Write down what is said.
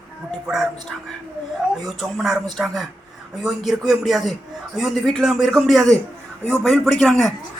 முட்டி போட ஆரம்பிச்சிட்டாங்க. ஐயோ, ஜெபம் பண்ண ஆரம்பிச்சிட்டாங்க. ஐயோ, இங்கே இருக்கவே முடியாது. ஐயோ, இந்த வீட்டில் நம்ம இருக்க முடியாது. ஐயோ, பைபிள் படிக்கிறாங்க.